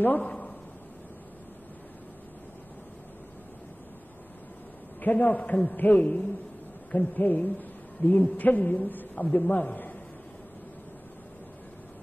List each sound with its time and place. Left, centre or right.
0.0 s a man's voice: left
5.0 s a man's voice: left